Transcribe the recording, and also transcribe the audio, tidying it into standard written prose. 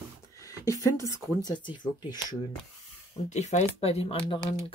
Ich finde es grundsätzlich wirklich schön. Und ich weiß, bei dem anderen